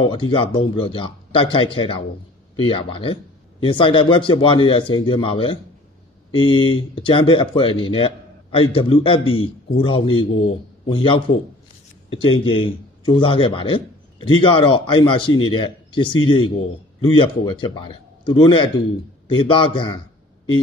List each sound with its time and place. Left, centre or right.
0.0 s a man's voice: centre